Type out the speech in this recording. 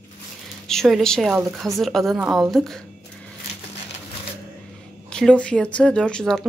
Şöyle şey aldık. Hazır Adana aldık. Kilo fiyatı 460.